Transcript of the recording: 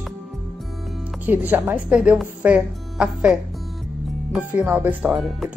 Que ele jamais perdeu a fé no final da história.